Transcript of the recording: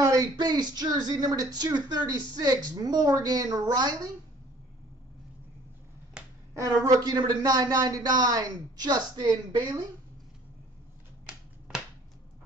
Got a base jersey number to 236, Morgan Rielly. And a rookie number to 999, Justin Bailey.